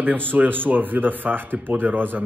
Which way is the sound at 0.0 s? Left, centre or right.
Right.